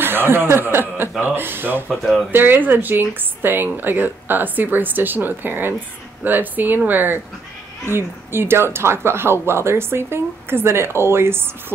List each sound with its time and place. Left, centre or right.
0.0 s speech: right